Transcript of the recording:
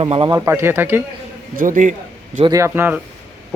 মালামাল পাঠিয়ে থাকি। যদি আপনার।